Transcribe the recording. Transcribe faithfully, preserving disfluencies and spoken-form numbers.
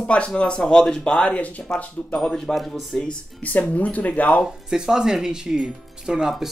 Parte da nossa roda de bar e a gente é parte do- da roda de bar de vocês. Isso é muito legal. Vocês fazem a gente se tornar.